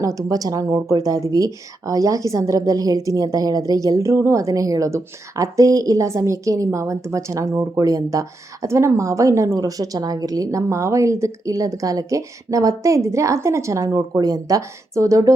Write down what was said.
ನಾವು ತುಂಬ ಚೆನ್ನಾಗಿ ನೋಡ್ಕೊಳ್ತಾ ಇದ್ದೀವಿ. ಯಾಕೆ ಈ ಸಂದರ್ಭದಲ್ಲಿ ಹೇಳ್ತೀನಿ ಅಂತ ಹೇಳಿದ್ರೆ, ಎಲ್ಲರೂ ಅದನ್ನೇ ಹೇಳೋದು, ಅತ್ತೆ ಇಲ್ಲ ಸಮಯಕ್ಕೆ ನಿಮ್ಮ ಮಾವನ ತುಂಬ ಚೆನ್ನಾಗಿ ನೋಡ್ಕೊಳ್ಳಿ ಅಂತ. ಅಥವಾ ನಮ್ಮ ಮಾವ ಇನ್ನೂ 100 ವರ್ಷ ಚೆನ್ನಾಗಿರಲಿ, ನಮ್ಮ ಮಾವ ಇಲ್ಲದ ಕಾಲಕ್ಕೆ ನಮ್ಮ ಅತ್ತೆ ಇದ್ದಿದ್ರೆ ಅತ್ತೆನ ಚೆನ್ನಾಗಿ ನೋಡ್ಕೊಳ್ಳಿ ಅಂತ. ಸೊ ದೊಡ್ಡ.